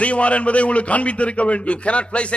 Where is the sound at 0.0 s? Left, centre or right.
Left.